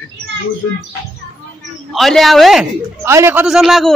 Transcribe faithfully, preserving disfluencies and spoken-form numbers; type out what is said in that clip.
अहिले आऊ है, अहिले कता जानु लाग्यो?